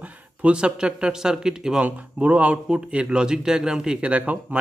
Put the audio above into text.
ফুল subtractor circuit এবং বোরো output এর logic ডায়াগ্রামটি এঁকে দেখাও।